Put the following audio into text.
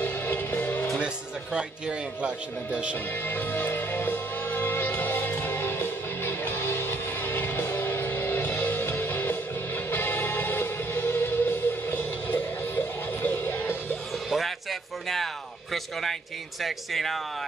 And this is a Criterion Collection edition. Well, that's it for now. Chrisco 1969.